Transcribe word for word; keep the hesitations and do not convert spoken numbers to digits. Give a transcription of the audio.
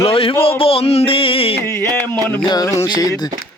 লইব বন্দি এমন মুর্শিদ।